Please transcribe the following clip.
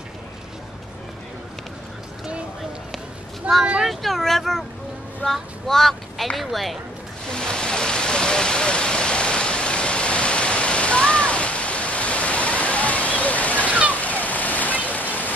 Mom, where's the river walk anyway?